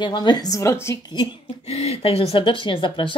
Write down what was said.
Mamy zwrociki. Także serdecznie zapraszamy.